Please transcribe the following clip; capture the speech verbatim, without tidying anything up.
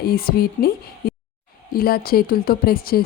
ఈ స్వీట్ని ఇలా చేతులతో ప్రెస్ చేసి.